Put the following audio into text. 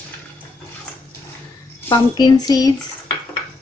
Pumpkin seeds.